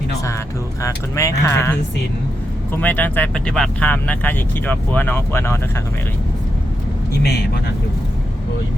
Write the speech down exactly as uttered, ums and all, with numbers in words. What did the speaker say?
พี่น้อง สาธุค่ะ คุณแม่ นะ ค่ะ ถือศีล คุณแม่ตั้งใจปฏิบัติธรรมนะคะ อย่าคิดว่าผัวน้องผัวนอนนะคะคุณแม่เอ้ย อีแม่บ่นั่นอยู่โอ้ยอีแม่